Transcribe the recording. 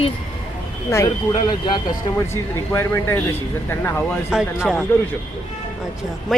नाही. जर कुणाला ज्या कस्टमरची रिक्वायरमेंट आहे तशी जर त्यांना हवं असेल, त्यांना आपण करू शकतो. अच्छा, मग.